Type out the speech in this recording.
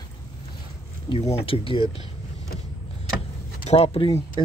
You want to get property.